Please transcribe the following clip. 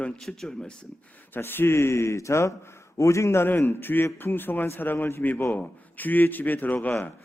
7절 말씀. 자, 시작. 오직 나는 주의 풍성한 사랑을 힘입어 주의 집에 들어가.